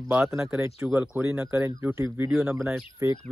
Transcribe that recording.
बात ना करें, चुगलखोरी ना करें, झूठी वीडियो ना बनाएं, फेक।